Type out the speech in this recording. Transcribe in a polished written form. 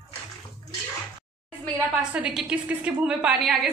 मेरा पास्ता देखिए किस किस के मुंह में पानी आ गया।